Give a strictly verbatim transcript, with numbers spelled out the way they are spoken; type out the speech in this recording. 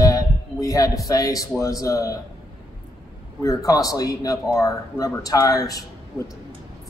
That we had to face was uh, we were constantly eating up our rubber tires with